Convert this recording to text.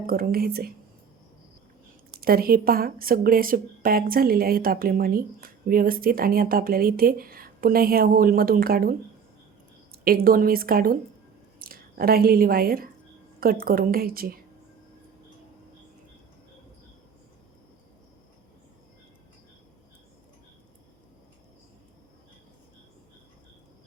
करून घ्यायचे. तर हे पहा, सगळे असे पॅक झालेले आहेत आपले मणी व्यवस्थित. आणि आता आपल्याला इथे पुन्हा ह्या होलमधून काढून एक दोन वेळेस काढून राहिलेली वायर कट करून घ्यायची.